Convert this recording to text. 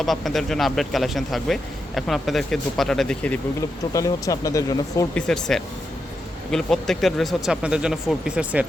আপনাদের জন্য update collection থাকবে। এখন আপনাদেরকে দোপাট্টাটা দেখিয়ে দিব। এগুলো টোটালি হচ্ছে আপনাদের জন্য 4 পিসের সেট। এগুলো প্রত্যেকটা ড্রেস হচ্ছে আপনাদের জন্য 4 পিসের সেট।